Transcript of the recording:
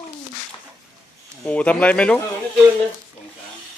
ปู่ทำอะไรไม่รู้ ตื่นเลย